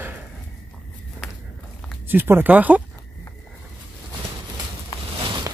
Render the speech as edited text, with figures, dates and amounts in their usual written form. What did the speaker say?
¿Sí es por acá abajo?